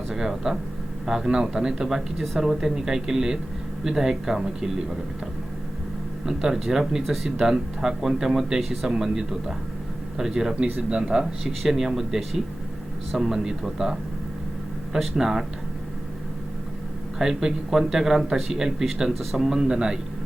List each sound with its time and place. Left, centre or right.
0.1 s speech: centre
6.2 s speech: centre
14.9 s speech: centre
17.2 s speech: centre